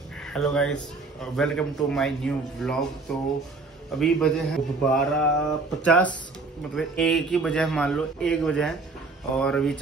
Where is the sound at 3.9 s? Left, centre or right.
Centre.